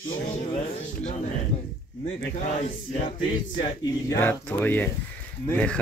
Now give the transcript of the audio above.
Що живеш на небі, нехай святиться ім'я Твоє, нехай.